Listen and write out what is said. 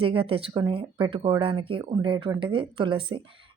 ఈజీగా తెచ్చుకొని పెట్టుకోవడానికి ఉండేటువంటిది తులసి.